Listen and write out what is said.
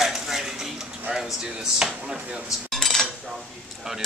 Ready to eat. Alright, let's do this. I'm gonna clean up this. Oh, dude.